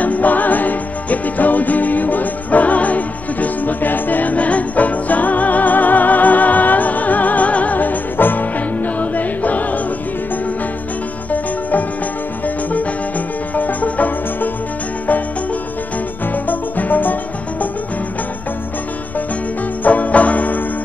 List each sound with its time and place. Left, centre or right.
0.0 s music: left
13.6 s music: left
16.4 s music: left
19.8 s music: left